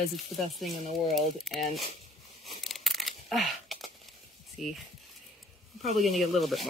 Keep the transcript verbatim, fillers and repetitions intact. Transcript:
It's the best thing in the world. And uh, let's see, I'm probably gonna get a little bit more.